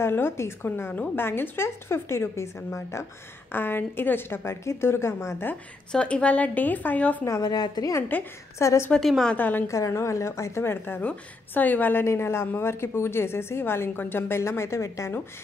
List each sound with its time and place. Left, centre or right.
0.0 s a woman's voice: left
3.5 s a woman's voice: left
4.5 s a woman's voice: left
5.9 s a woman's voice: centre
7.2 s a woman's voice: left
8.1 s a woman's voice: left
8.5 s a woman's voice: left
9.0 s a woman's voice: centre
9.3 s a woman's voice: left
9.7 s a woman's voice: left
11.0 s a woman's voice: left
12.0 s a woman's voice: left